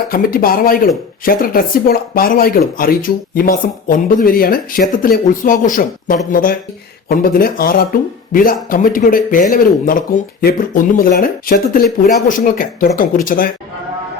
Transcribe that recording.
Committee ഭാരവാഹികളും ക്ഷേത്ര trustee board ഭാരവാഹികളും അറിയിച്ചു. ഈ മാസം 9 വരെയാണ് ക്ഷേത്രത്തിലെ ഉത്സവാഘോഷം നടത്തുന്നത്. 9-ന് ആറാട്ടും വിവിധ കമ്മിറ്റികളുടെ വേലവരവും നടക്കും. ഏപ്രിൽ 1 മുതലാണ് ക്ഷേത്രത്തിലെ പൂരാഘോഷങ്ങൾക്ക് തുടക്കം കുറിച്ചത്.